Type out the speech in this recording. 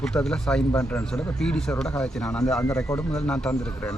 புத்தகத்தில் சைன் பண்ணுறேன்னு சொல்லி இப்போ பிடி சாரோட கதைச்சு நான் அந்த ரெக்கார்டு முதல் நான் தந்திருக்கிறேன்.